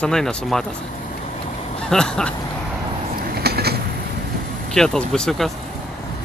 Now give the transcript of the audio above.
Senai nesu matęs. Kietas busiukas.